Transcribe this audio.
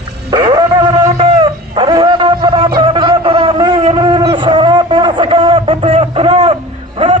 ఏడవ రౌండ్ 1550 అడుగుల దూరాన్ని 8 నిమిషాల 3 సెకండ్ల పూర్తి చేస్తున్నారు.